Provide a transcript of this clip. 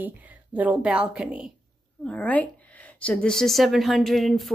little balcony. All right, so this is 740.